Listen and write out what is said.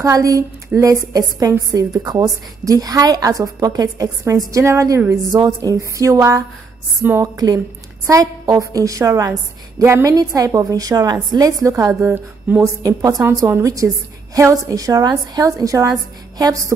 Less expensive because the high out-of-pocket expense generally results in fewer small claims. Type of insurance. There are many types of insurance. Let's look at the most important one, which is health insurance. Health insurance helps to